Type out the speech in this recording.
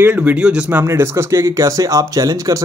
Video जिसमें हमने discuss किया कि कैसे आप चैलेंज कर सकते।